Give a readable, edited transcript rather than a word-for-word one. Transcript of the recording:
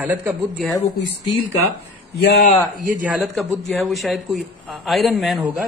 जहालत का बुत जो है वो कोई स्टील का, या ये जहालत का बुत जो है वो शायद कोई आयरन मैन होगा।